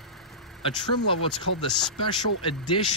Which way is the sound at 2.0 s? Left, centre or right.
Centre.